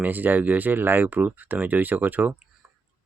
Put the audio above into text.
Message આવી ગયો છે, લાઈવ પ્રૂફ તમે જોઈ શકો છો.